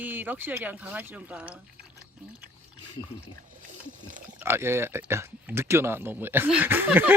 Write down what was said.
이 럭셔리한 강아지 좀 봐. 아, 예, 예, 예. 느껴나 너무.